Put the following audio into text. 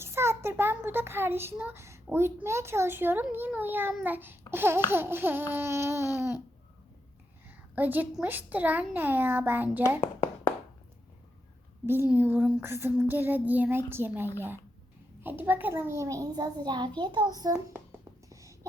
2 saattir ben burada kardeşini uyutmaya çalışıyorum. Yine uyandı. Acıkmıştır anne ya bence. Bilmiyorum kızım, gel hadi yemek yemeye. Hadi bakalım, yemeğiniz hazır, afiyet olsun.